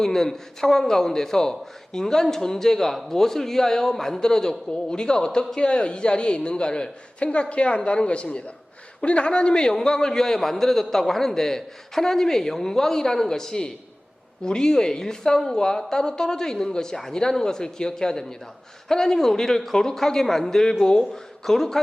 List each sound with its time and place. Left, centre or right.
0.0 s a man's voice: centre